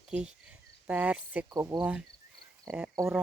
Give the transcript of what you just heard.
Такий персиково.